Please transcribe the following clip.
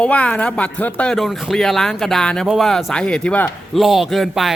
ว่านะบัตรเทอร์เตอร์โดนเคลียร์ล้างกระดานนะเพราะว่าสาเหตุที่ว่าหล่อเกินไป